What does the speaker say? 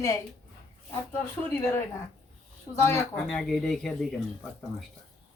নেই আর তোর সুরি বেরোয় না, সোজা হয়ে কর। আমি আগে এটাই খেয়ে দিই কেন পাত্তা মাছটা।